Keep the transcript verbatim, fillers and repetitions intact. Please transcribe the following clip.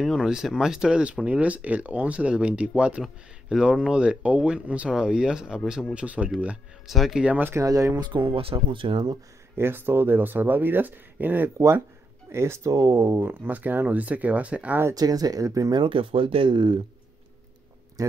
Nos dice más historias disponibles el once del veinticuatro. El horno de Owen, un salvavidas, aprecio mucho su ayuda. O sea que ya más que nada ya vimos cómo va a estar funcionando esto de los salvavidas, en el cual esto más que nada nos dice que va a ser, ah, chéquense, el primero que fue el del, el